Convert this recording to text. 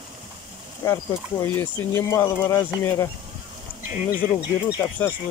Карпы кое есть и немалого размера. Он из рук берут, обсасывают.